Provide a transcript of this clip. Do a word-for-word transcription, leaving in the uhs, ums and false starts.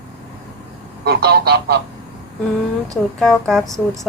สูตรเก้ากลับครับ อืม สูตรเก้ากับสูตร